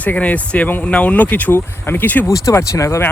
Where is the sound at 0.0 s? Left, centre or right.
Centre.